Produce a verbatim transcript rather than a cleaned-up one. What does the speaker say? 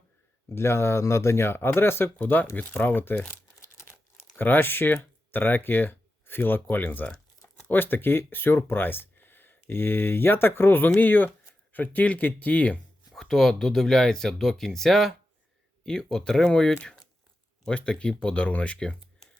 Для надання адреси, куди відправити кращі треки Філа Колінза. Ось такий сюрприз. І я так розумію, що тільки ті, хто додивляється до кінця, і отримують ось такі подаруночки.